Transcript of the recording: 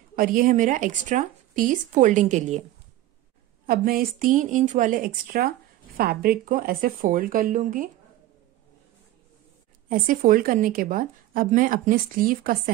और ये है मेरा extra piece folding के लिए। अब मैं इस 3 इंच वाले एक्स्ट्रा फैब्रिक को ऐसे फोल्ड कर लूँगी। ऐसे फोल्ड करने के बाद अब मैं अपने स्लीव का